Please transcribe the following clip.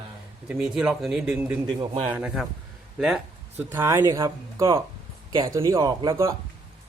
มันจะมีที่ล็อกตัวนี้ดึงดึงดึงออกมานะครับ และสุดท้ายเนี่ยครับก็แกะตัวนี้ออกแล้วก็